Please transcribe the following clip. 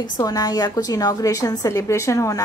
होना या कुछ इनॉग्रेशन सेलिब्रेशन होना।